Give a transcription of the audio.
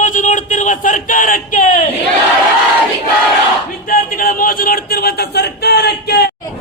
ಮೋಜು ನೋಡುತ್ತಿರುವ ಸರ್ಕಾರಕ್ಕೆ, ವಿದ್ಯಾರ್ಥಿಗಳ ಮೋಜು ನೋಡುತ್ತಿರುವಂತ ಸರ್ಕಾರಕ್ಕೆ.